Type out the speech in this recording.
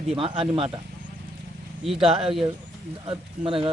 అని మాట. ఈ మన.